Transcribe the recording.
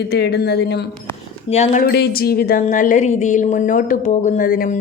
തേടുന്നതിനും ഞങ്ങളുടെ ജീവിതം നല്ല രീതിയിൽ മുന്നോട്ടു പോകുന്നതിനും.